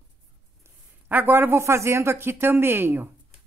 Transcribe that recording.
Agora, eu vou fazendo aqui também, ó.